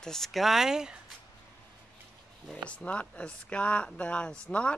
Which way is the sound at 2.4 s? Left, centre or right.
Centre.